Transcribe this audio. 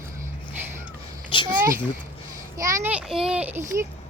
Yani iki.